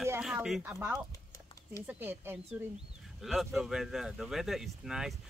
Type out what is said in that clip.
Here, how about Sisaket and Surin? Love the weather. The weather is nice.